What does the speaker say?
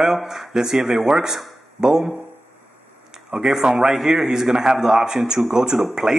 Let's see if it works. Boom. Okay, from right here, he's gonna have the option to go to the Play